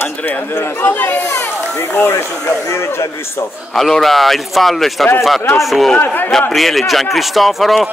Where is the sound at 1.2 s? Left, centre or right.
Left.